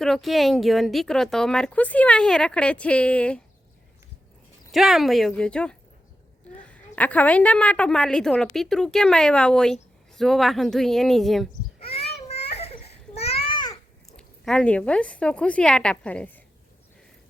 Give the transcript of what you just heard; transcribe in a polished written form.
દીકરો ક્યાં ગયો? અને દીકરો તો અમારે ખુશી વાહે રખડે છે. જો આમ વયો ગયો, જો આખા વૈંડામાં આટો માર લીધો. ઓલો પિતૃ કેમ આવ્યા હોય જોવા હંધું એની જેમ. હાલ્યો બસ, તો ખુશી આટા ફરે છે.